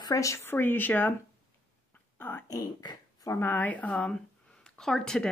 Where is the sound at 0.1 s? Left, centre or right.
Left.